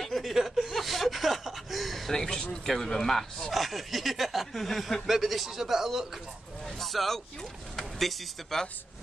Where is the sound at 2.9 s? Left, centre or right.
Centre.